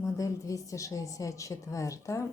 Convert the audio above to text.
Модель 264.